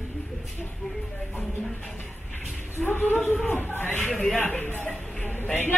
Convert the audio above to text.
सुनो सुनो सुनो। Thank you भैया।